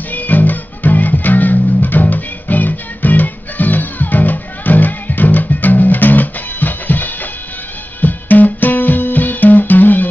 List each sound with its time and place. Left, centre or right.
0.1 s music: left